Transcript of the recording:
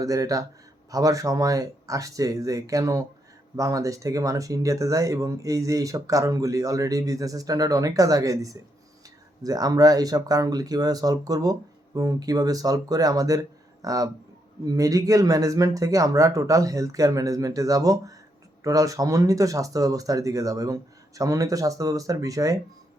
এটা ভাবার সময় আসছে যে কেন বাংলাদেশ থেকে মানুষ ইন্ডিয়াতে যায় এবং এই যে এইসব কারণগুলি already business standard অনেক কাজ আগে দিছে যে আমরা এইসব কারণগুলি কীভাবে সলভ করব এবং কীভাবে সলভ করে আমাদের মেডিকেল ম্যানেজমেন্ট থেকে আমরা total health care ম্যানেজমেন্টে যাব, টোটাল সমন্বিত স্বাস্থ্য ব্যবস্থার দিকে যাব। এবং সমন্বিত স্বাস্থ্য ব্যবস্থার বিষয়ে।